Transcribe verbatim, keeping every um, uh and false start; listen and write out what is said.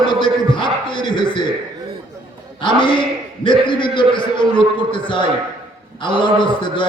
মধ্যে একটু ভাব তৈরি হয়েছে। আমি নেতৃবৃন্দের কাছে অনুরোধ করতে চাই, আল্লাহর রাস্তে দয়া।